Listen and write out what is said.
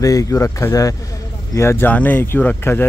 EQ रखा जाए या जाने EQ रखा जाए।